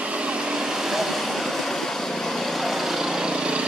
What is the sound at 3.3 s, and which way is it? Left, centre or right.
Vehicle, right.